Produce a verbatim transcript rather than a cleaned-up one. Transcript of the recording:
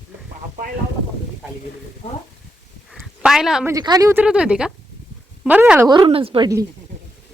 हा पाय लावला फक्त ती खाली गेली लगेच. पायला म्हणजे खाली उतरत होते का? बरं झालं वरूनच पडली.